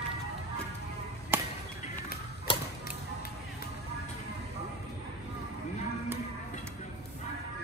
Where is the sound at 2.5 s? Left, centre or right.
Centre.